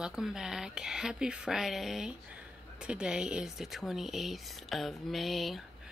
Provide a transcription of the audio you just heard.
Welcome back. Happy Friday. Today is the 28th of May.